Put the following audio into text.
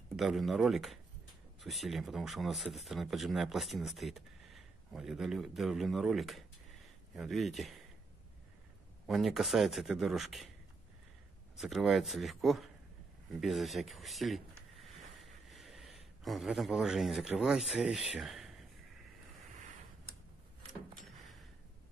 Давлю на ролик с усилием, потому что у нас с этой стороны поджимная пластина стоит. Вот я давлю на ролик. И вот видите, он не касается этой дорожки. Закрывается легко, безо всяких усилий. Вот в этом положении закрывается, и все.